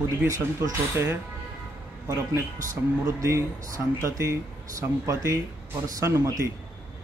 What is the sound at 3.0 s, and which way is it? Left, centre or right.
A man's voice, right.